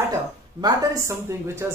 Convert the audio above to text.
Matter is something which has